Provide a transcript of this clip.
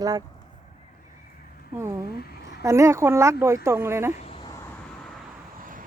รัก อันเนี้ยคนรักโดยตรงเลยนะ